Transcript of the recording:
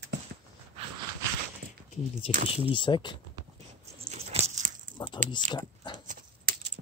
Tu widać jakiś lisek. Matoliska.